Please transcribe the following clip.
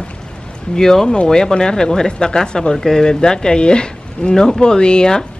Yo me voy a poner a recoger esta casa porque de verdad que ayer no podía.